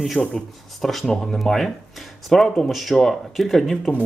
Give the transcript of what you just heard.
Нічого тут страшного немає. Справа в тому, що кілька днів тому.